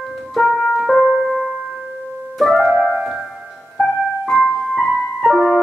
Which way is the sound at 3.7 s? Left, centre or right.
Centre.